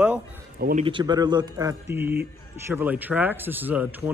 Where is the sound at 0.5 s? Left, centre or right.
Right.